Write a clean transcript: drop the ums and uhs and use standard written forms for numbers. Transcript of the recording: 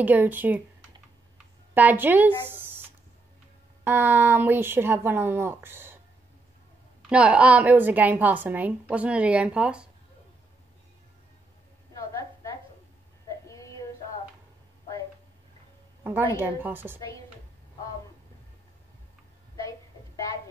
Go to badges. We should have one unlocked. No, it was a game pass, I mean. Wasn't it a game pass? No, that's that you use, like. I'm going to game passes. They use, it's badges.